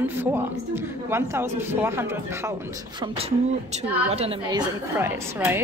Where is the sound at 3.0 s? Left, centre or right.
Centre.